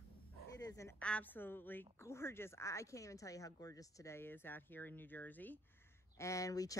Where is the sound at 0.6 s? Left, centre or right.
Centre.